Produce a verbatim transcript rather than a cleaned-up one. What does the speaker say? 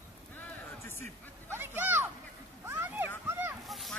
Euh, Jessim.